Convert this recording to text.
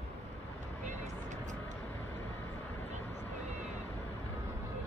Tenis. Zato što je.